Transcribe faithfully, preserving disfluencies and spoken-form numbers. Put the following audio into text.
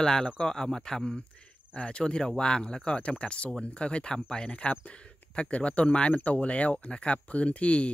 ลาเราก็เอามาทำ ช่วงที่เราว่างแล้วก็จำกัดโซนค่อยๆทำไปนะครับ ถ้าเกิดว่าต้นไม้มันโตแล้วนะครับ พื้นที่